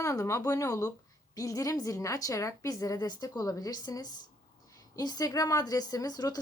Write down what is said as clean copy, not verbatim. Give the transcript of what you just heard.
Kanalıma abone olup bildirim zilini açarak bizlere destek olabilirsiniz. Instagram adresimiz Rota.